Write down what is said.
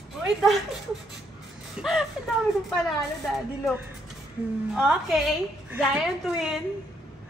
Uy, dami. Ang dami kong panalo, Daddy. Look. Okay. Giant win.